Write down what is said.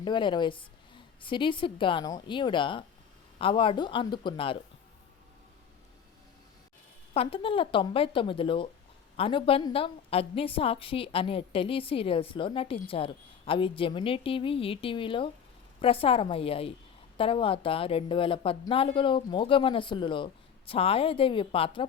2020 సిరీస్కి గాను ఈవిడ అవార్డు అందుకున్నారు. 1999లో అనుబంధం, అగ్నిసాక్షి అనే టెలి సీరియల్స్లో నటించారు. అవి జెమినీ టీవీ, ఈటీవీలో ప్రసారమయ్యాయి. తర్వాత 2014లో మూగ మనసులలో ఛాయాదేవి పాత్ర.